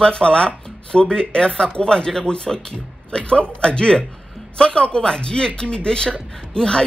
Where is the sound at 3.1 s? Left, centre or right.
Left.